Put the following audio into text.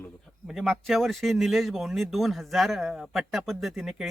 म्हणजे मागच्या वर्षी निलेश भाऊंनी 2000 पट्टा पद्धतीने केळी.